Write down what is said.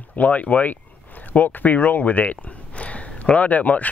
Lightweight. What could be wrong with it? Well, I don't much